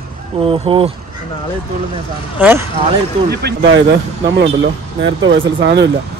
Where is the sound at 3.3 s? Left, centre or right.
Right.